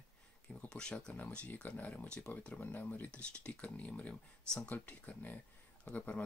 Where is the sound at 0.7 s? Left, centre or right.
Centre.